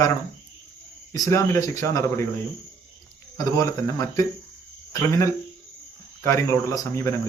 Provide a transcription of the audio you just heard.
കാരണം ഇസ്ലാമിലെ ശിക്ഷാ നടപടികളെയും അതുപോലെ തന്നെ മറ്റ് ക്രിമിനൽ കാര്യങ്ങളോടുള്ള സമീപനങ്ങളെയും.